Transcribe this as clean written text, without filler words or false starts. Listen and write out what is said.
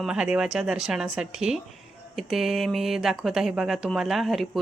महादेवाच्या दर्शनासाठी. इथे मी दाखवत आहे बघा तुम्हाला हरिपूर.